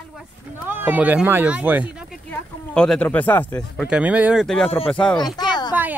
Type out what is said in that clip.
Como desmayo fue. O te tropezaste, porque a mí me dijeron que te habías tropezado. Es que vaya.